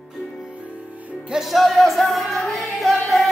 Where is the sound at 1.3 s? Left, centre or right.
Centre.